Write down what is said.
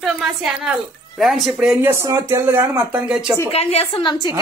మా channel. Friends ఇప్పుడు ఏం చేస్తున్నావో తెలియదు కానీ మొత్తానికి అయితే చెప్పు. చికెన్ చేస్తున్నాం.